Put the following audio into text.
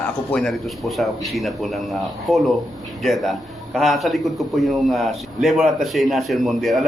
Ako po ay narito po sa opisina po ng Polo Jeddah. Sa likod ko po yung Labor Attaché Nasir Mondir.